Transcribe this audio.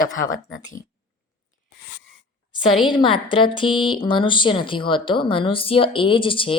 તફાવત નથી. શરીર માત્રથી મનુષ્ય નથી હોતો, મનુષ્ય એ જ છે.